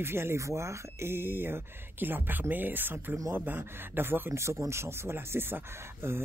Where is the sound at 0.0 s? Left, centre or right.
Right.